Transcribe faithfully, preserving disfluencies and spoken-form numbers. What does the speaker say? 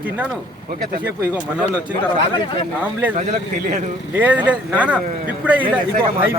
తిన్నాను. ఓకే. ఎంతసేపు ఇగో మన వాళ్ళు వచ్చిన తర్వాత అంబులెన్స్ ప్రజలకు తెలియదు. లేదు లేదు నాన్న, ఇప్పుడే ఇలా ఇగో హైవే.